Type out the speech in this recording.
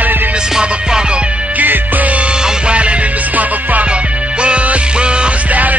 In this motherfucker. Get I'm wildin' in this motherfucker. What? I'm styling.